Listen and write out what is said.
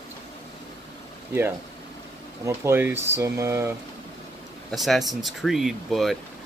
Yeah, I'm gonna play some Assassin's Creed, but